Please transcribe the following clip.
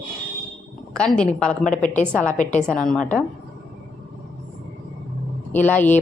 కానీ దీనికి పలకమెడ పెట్టేసి అలా పెట్టేశాను అనమాట. ఇలా ఏ